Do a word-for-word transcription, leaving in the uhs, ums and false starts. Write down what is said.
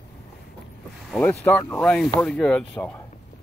Well, it's starting to rain pretty good, so.